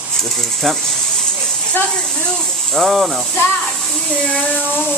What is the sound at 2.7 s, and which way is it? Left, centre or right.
Speech, centre.